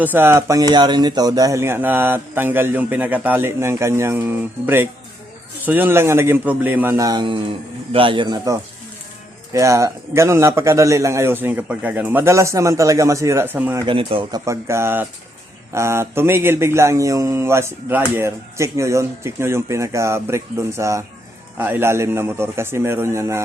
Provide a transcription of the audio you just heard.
Sa pangyayari nito, dahil nga natanggal yung pinakatali ng kanyang brake, so yun lang ang naging problema ng dryer na to. Kaya ganun, napakadali lang ayusin kapag ka ganun. Madalas naman talaga masira sa mga ganito kapag tumigil bigla ang yung wash dryer, check nyo yon, check nyo yung pinaka-brake doon sa ilalim ng motor kasi meron niya na.